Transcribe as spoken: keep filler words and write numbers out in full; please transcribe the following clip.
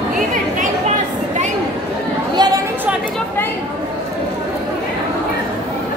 Leave it. Time pass. Time. We are running shortage of time.